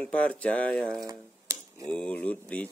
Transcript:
Parcaya, mulut di.